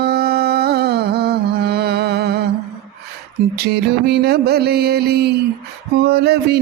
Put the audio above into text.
ಚೆಲುವಿನ ಬಲೆಯಲಿ ಒಲವಿನ.